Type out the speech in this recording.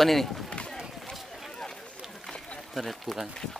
Ini nih. Kita lihat puranya.